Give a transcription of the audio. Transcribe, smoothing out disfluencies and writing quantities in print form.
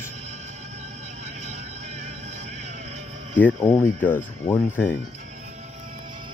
It only does one thing.